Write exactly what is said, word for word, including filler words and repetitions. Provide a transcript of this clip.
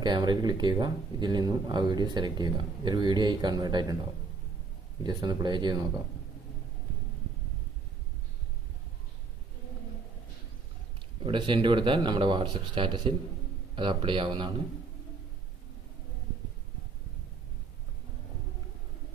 ക്യാമറയിൽ ക്ലിക്ക് ചെയ്യുക, ഇതിൽ നിന്നും ആ വീഡിയോ സെലക്ട് ചെയ്യുക. ഇതൊരു വീഡിയോ ആയി കൺവേർട്ട് ആയിട്ടുണ്ടാവും. ജസ്റ്റ് ഒന്ന് പ്ലേ ചെയ്ത് നോക്കാം. ഇവിടെ സെൻഡ് കൊടുത്താൽ നമ്മുടെ വാട്സപ്പ് സ്റ്റാറ്റസിൽ അത് അപ്ലൈ ആവുന്നതാണ്.